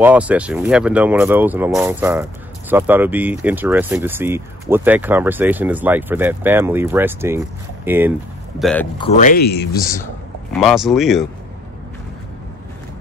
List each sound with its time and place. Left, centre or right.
0.0 s speech: centre
8.9 s speech: left
10.6 s speech: centre